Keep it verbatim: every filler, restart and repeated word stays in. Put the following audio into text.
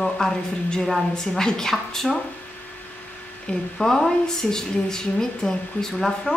A refrigerare insieme al ghiaccio e poi se li ci mette qui sulla fronte.